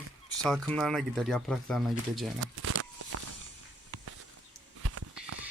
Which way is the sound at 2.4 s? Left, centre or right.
Right.